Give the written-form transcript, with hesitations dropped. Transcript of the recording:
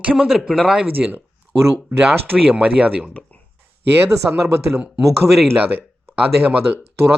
മുഖ്യമന്ത്രി പിണറായി വിജയന് ഒരു രാഷ്ട്രീയ മര്യാദയുണ്ട്. ഏത് സന്ദർഭത്തിലും മുഖവിരയില്ലാതെ അദ്ദേഹം അത്.